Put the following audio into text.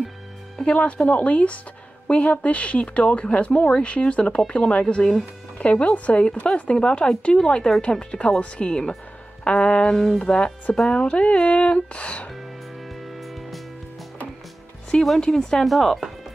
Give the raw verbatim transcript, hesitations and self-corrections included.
Okay, last but not least, we have this sheepdog who has more issues than a popular magazine. Okay, I will say, the first thing about it, I do like their attempt at a colour scheme. And that's about it. See, he won't even stand up.